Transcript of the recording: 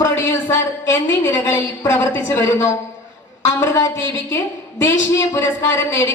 Producer എന്നീ നിലകളിൽ പ്രവർത്തിച്ചു വരുന്നു. അമൃത ടിവിക്ക് ദേശീയ പുരസ്കാരം നേടി.